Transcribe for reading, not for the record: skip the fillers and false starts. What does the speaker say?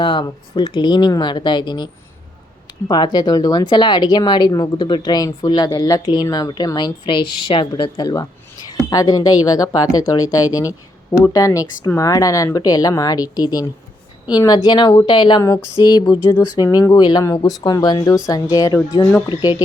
Full cleaning ಮಾಡ್ತಾಯಿದ್ದೀನಿ. ಪಾತ್ರೆ ತೊಳೆದು ಒಂದ್ಸಲ ಅಡುಗೆ ಮಾಡಿದ್ದು ಮುಗಿದು ಬಿಟ್ಟರೆ ಇನ್ನು ಫುಲ್ ಅದೆಲ್ಲ ಕ್ಲೀನ್ ಮಾಡಿಬಿಟ್ರೆ ಮೈಂಡ್ ಫ್ರೆಶ್ ಆಗಿಬಿಡುತ್ತಲ್ವ. ಆದ್ದರಿಂದ ಇವಾಗ ಪಾತ್ರೆ ತೊಳಿತಾ ಇದ್ದೀನಿ. ಊಟ ನೆಕ್ಸ್ಟ್ ಮಾಡೋಣ ಅಂದ್ಬಿಟ್ಟು ಎಲ್ಲ ಮಾಡಿಟ್ಟಿದ್ದೀನಿ. ಇನ್ನು ಮಧ್ಯಾಹ್ನ ಊಟ ಎಲ್ಲ ಮುಗಿಸಿ ಬುಜ್ಜುದು ಸ್ವಿಮ್ಮಿಂಗು ಎಲ್ಲ ಮುಗಿಸ್ಕೊಂಬಂದು ಸಂಜೆ ರುದ್ಯುನ್ನು ಕ್ರಿಕೆಟಿಗೆ.